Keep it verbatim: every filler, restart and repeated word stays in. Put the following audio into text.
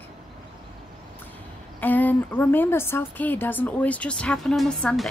And remember, self-care doesn't always just happen on a Sunday.